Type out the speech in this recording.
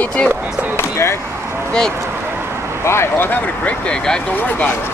You too. You too. Okay? Thanks. Bye. Oh, I'm having a great day, guys. Don't worry about it.